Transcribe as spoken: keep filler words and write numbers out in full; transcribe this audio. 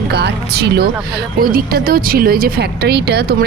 গাছ ছিল, ওই দিকটাতেও ছিল। এই যে ফ্যাক্টরিটা তোমরা।